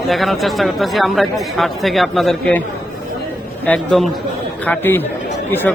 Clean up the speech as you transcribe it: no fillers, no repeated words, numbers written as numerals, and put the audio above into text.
দেখানোর চেষ্টা করতেছি। আমরা হাট থেকে আপনাদেরকে একদম খাঁটি কৃষক।